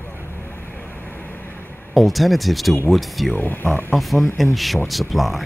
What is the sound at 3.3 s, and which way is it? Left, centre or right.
Speech, left.